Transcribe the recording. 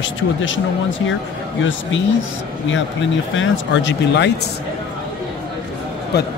There's two additional ones here, USBs. We have plenty of fans, RGB lights. But